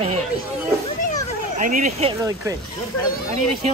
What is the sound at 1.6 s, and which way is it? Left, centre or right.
Speech, right.